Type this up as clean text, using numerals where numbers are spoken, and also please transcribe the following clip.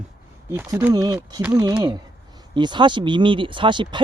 이 기둥이 이 42mm, 48.